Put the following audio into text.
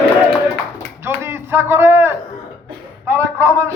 যদি ইচ্ছা করে তারেক রহমান।